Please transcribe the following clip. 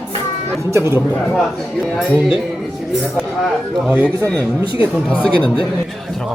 진짜 부드럽다. 좋은데? 아, 여기서는 음식에 돈 다 쓰겠는데? 자, 들어가.